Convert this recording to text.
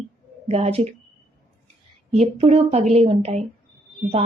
గాజులు ఎప్పుడూ పగిలి ఉంటాయి.